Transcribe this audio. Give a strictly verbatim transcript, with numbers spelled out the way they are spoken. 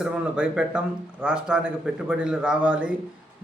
పరిశ్రమలను భయపెట్టం, రాష్ట్రానికి పెట్టుబడులు రావాలి.